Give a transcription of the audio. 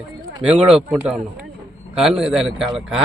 మేము కూడా ఒప్పుకుంటా ఉన్నాం. కానీ దానికి.